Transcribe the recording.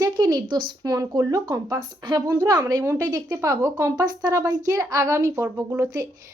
নিজেকে নির্দোষ প্রমাণ করলো কম্পাস। হ্যাঁ বন্ধুরা, আমরা এমনটাই দেখতে পাবো কম্পাস ধারাবাহিকের আগামী পর্বগুলোতে।